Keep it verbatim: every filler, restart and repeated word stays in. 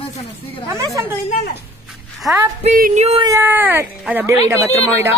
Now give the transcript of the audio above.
Ramesh uncle இந்தாங்க. Happy new year. அது அப்படியே வைடா, பத்திரமா வைடா.